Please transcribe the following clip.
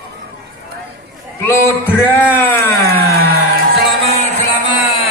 Klodran. Selamat, selamat.